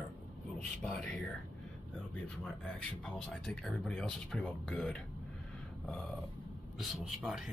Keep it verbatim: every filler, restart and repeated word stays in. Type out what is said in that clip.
Little spot here. That'll be it for my action pulse. I think everybody else is pretty well good. Uh, this little spot here.